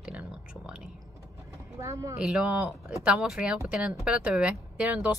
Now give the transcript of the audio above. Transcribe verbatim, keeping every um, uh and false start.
Tienen mucho money. Vamos. Y luego estamos riendo porque tienen, espérate, bebé, tienen dos.